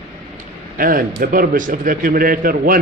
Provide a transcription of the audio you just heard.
And the purpose of the accumulator, one.